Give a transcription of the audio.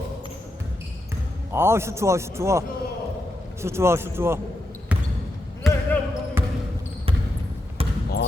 아, 슛 좋아, 슛 좋아. 슛 좋아, 슛 좋아. 아.